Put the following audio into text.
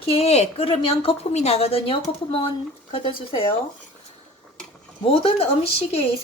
이렇게 끓으면 거품이 나거든요. 거품은 걷어주세요. 모든 음식에